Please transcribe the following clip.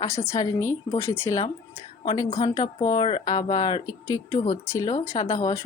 আশা ছাড়িনি, বসেছিলাম। অনেক ঘন্টা পর আবার একটু একটু হচ্ছিল, সাদা হওয়া।